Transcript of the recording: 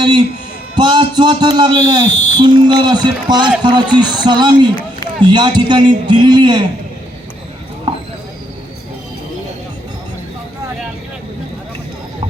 आणि पाचवा थर लागलेला आहे. सुंदर असे पाच थराची सलामी या ठिकाणी दिलेली आहे.